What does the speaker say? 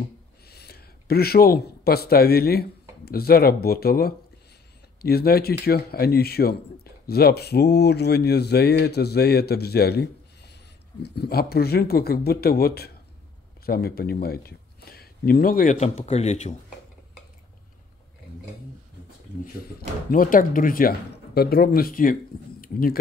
Пришел, поставили, заработало. И знаете что? Они еще за обслуживание, за это взяли. А пружинку как будто вот, сами понимаете. Немного я там покалечил. Да, в принципе, ничего такого. Ну а так, друзья, подробности вникайте.